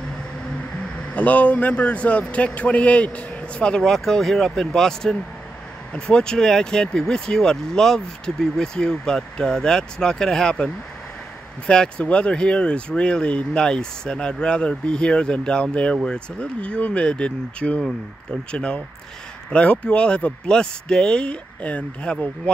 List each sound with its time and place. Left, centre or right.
1.1 s speech: left